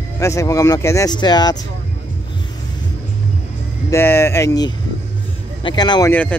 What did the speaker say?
Veszek magamnak egy Nesteát, de ennyi. Nekem nem annyira.